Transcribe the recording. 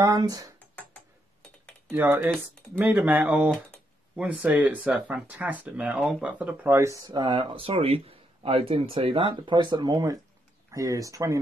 And, you know, it's made of metal. Wouldn't say it's a fantastic metal, but for the price, sorry, I didn't say that. The price at the moment is 29.